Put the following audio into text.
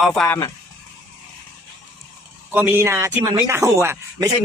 ฟาร์มอ่ะ ก็มีนะที่มันไม่เน่าอ่ะ ไม่ใช่